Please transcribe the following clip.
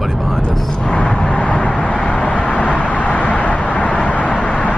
Buddy behind us.